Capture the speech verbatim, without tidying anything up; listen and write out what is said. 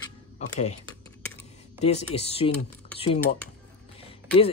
Okay, this is swing swing mode. This.